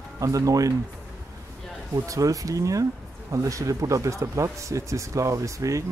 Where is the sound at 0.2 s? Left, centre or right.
Right.